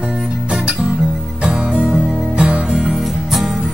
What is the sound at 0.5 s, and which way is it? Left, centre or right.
Music, centre.